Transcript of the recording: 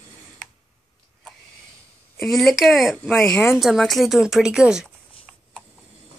If you look at my hands, I'm actually doing pretty good.